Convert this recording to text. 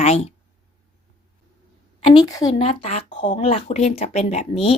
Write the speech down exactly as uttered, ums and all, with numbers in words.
อันนี้คือหน้าตาของ Rakuten จะเป็นแบบนี้